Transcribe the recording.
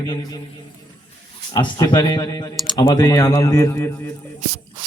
আসতে পারেন আমাদের এই আনন্দের।